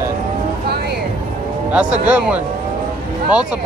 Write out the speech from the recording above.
Fire. That's a good one. Multiply.